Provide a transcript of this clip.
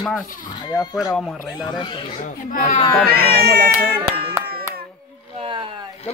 Más, allá afuera vamos a arreglar esto. Vamos, tenemos la serie.